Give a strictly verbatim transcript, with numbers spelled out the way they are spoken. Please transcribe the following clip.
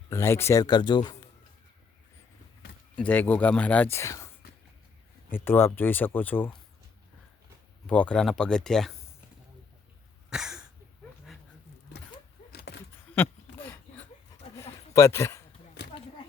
Like share કરજો. જય ગોગા મહારાજ. મિત્રો, આપ જોઈ શકો છો ભોખરાના પગથિયા. પથરા.